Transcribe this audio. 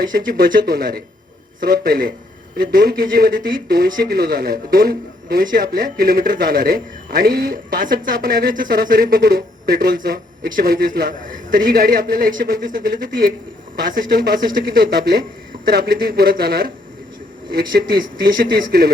पैशांची बचत होणार आहे. सर्वात पहिले म्हणजे 2 kg मध्ये ती 200 किलो जाणार, 200 आपल्या किलोमीटर जाणार आहे. आणि 65चा आपण ॲव्हरेजचं सरासरी पकडू पेट्रोलचं 125ला, तर ही गाडी आपल्याला 125ला दिली तर ती एक 65 आणि 65 किती होतं आपले, तर आपली ती परत जाणार 130, 330 किलोमीटर.